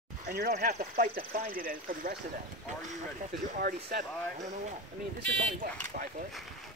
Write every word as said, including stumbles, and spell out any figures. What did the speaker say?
And you don't have to fight to find it for the rest of them. Are you ready? Because you're already settled. I don't know why. I mean, this is only what, five foot?